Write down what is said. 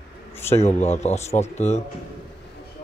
Küçə yolları da asfaltdır.